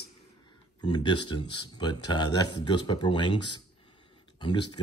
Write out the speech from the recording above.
From a distance, but that's the ghost pepper wings. I'm just